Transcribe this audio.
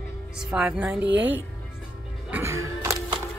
It's $5.98.